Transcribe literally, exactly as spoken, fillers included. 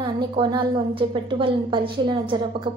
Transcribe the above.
అన్ని కోణాల్లోంచి పెట్టుబడులను పరిశీలన జరపక.